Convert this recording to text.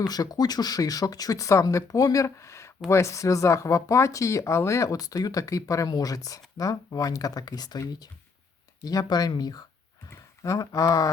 Кучу шишок, чуть сам не помер, весь в сльозах, в апатії, але от стою такий переможець. Да? Ванька такий стоїть. Я переміг. Да? А